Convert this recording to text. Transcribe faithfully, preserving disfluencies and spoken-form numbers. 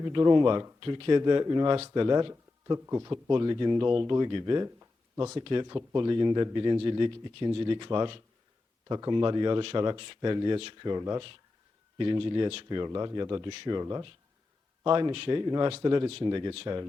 Bir durum var. Türkiye'de üniversiteler tıpkı futbol liginde olduğu gibi, nasıl ki futbol liginde birinci lig, ikinci lig var. Takımlar yarışarak Süper Lig'e çıkıyorlar, birinci lige çıkıyorlar ya da düşüyorlar. Aynı şey üniversiteler için de geçerli.